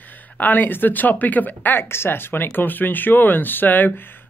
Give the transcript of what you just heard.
And it's the topic of excess when it comes to insurance. So